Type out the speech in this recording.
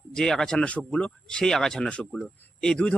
যে আগাছানাশকগুলো, সেই আগাছানাশকগুলো। এই দুই।